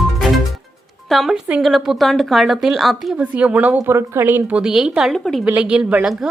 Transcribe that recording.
தமிழ் சிங்கள புத்தாண்டு காலத்தில் அத்தியாவசிய உணவுப் பொருட்களின் பொதியை தள்ளுபடி விலையில் வழங்க